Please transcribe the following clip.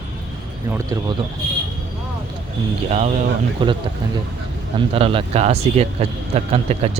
ನೋಡ್ತಿರ್ಬೋದು, ನಿಮ್ಗೆ ಯಾವ್ಯಾವ ಅನುಕೂಲಕ್ಕೆ ತಕ್ಕಂಗೆ ಅಂತಾರಲ್ಲ, ಕಾಸಿಗೆ ತಕ್ಕಂತೆ ಕಜ್ಜ.